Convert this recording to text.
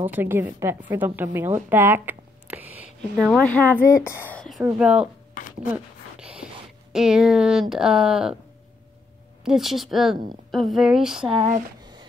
To give it back, for them to mail it back. And now I have it for about, and it's just been a very sad.